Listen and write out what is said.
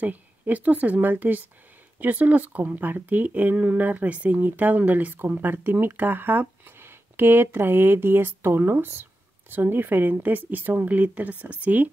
Estos esmaltes yo se los compartí en una reseñita donde les compartí mi caja que trae 10 tonos. Son diferentes y son glitters así.